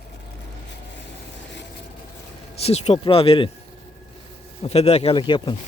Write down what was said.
Siz toprağa verin. Fedakarlık yapın.